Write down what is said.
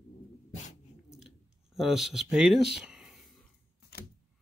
Got a Cespedes.